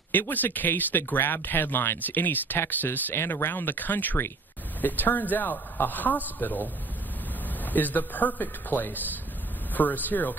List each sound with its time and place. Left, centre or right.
0.3 s speech: left
3.2 s a man's voice: left